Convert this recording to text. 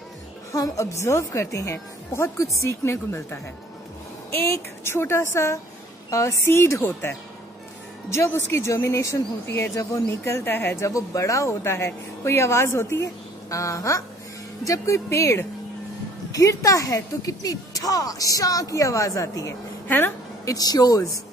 हम ऑब्जर्व करते हैं, बहुत कुछ सीखने को मिलता है। एक छोटा सा सीड होता है, जब उसकी जर्मिनेशन होती है, जब वो निकलता है, जब वो बड़ा होता है, कोई आवाज होती है? हाँ। जब कोई पेड़ गिरता है तो कितनी ठा शा की आवाज आती है, है ना? It shows.